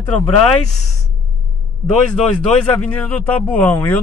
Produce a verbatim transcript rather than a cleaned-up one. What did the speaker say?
Petrobras duzentos e vinte e dois, Avenida do Taboão. Eu